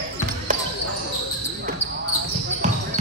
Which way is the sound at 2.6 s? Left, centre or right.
Centre.